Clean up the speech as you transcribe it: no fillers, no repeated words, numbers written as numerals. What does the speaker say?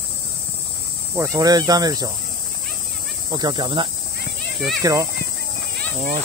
これ、それダメでしょ。オッケーオッケー、危ない。気をつけろ。よ。